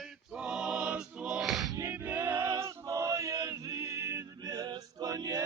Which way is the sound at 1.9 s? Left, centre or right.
Right.